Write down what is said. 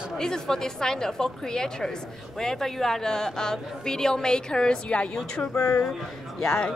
This is for designer, for creators. Wherever you are the video makers, you are YouTuber, yeah.